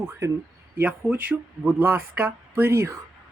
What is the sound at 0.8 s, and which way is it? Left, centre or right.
A man's voice, right.